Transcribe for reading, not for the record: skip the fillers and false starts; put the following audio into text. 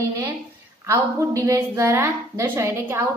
Output device દ્વારા દર્શાવે, એટલે કે.